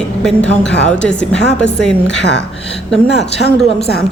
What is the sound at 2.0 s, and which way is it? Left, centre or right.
Speech, left.